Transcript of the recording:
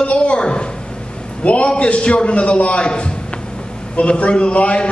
Lord. Walk as children of the light. For the fruit of the light.